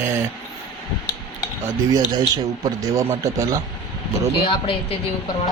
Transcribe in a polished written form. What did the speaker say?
આ દિવ્યા જાય છે ઉપર દેવા માટે પહેલા, બરોબર? કે આપણે તે દી ઉપર.